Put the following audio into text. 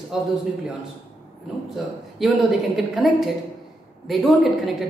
Of those nucleons. So even though they can get connected, they don't get connected.